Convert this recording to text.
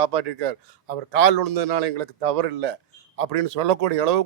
காப்பாற்றிருக்கார். அவர் கால் விழுந்ததுனால எங்களுக்கு தவறு இல்லை அப்படின்னு சொல்லக்கூடிய அளவுக்கு.